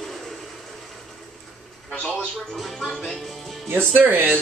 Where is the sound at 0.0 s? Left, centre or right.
Centre.